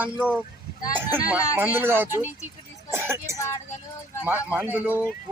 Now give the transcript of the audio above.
దాంట్లో మందులు కావచ్చు, మందులు.